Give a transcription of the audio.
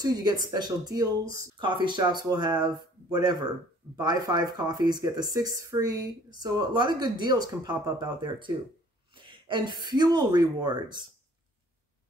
So you get special deals. Coffee shops will have whatever, buy 5 coffees, get the 6th free. So a lot of good deals can pop up out there too. And fuel rewards.